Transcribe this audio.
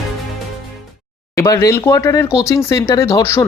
এবার rail কোয়ার্টারের coaching সেন্টারে ধর্ষণ।